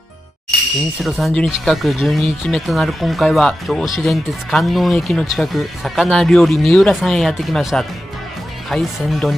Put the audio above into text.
金スロ30日企画12日目となる今回は、銚子電鉄観音駅の近く、魚料理三浦さんへやってきました。海鮮丼。